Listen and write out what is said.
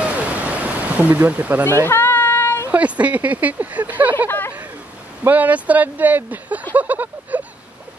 Akong videoan kay para na eh. Hi! Hoy, si mga na-stranded.